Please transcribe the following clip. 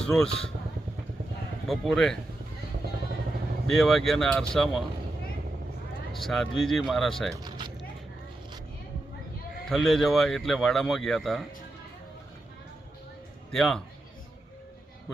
રોજ બપોરે 2 વાગ્યાના અરસામાં સાધ્વીજી મારા સાહેબ ઠલ્લે જવા એટલે વાડામાં ગયા હતા. ત્યાં.